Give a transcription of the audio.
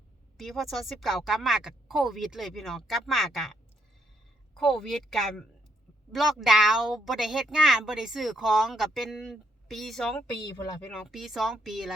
ปี พ.ศ. 19 กลับมาก็โควิดเลยพี่น้อง กลับมากะโควิดกะล็อกดาวน์ บ่ได้เฮ็ดงาน บ่ได้ซื้อของ ก็เป็นปี 2 ปีพุ้นล่ะพี่น้อง ปี 2 ปีละ